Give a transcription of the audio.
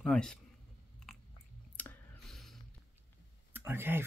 Nice. Okay,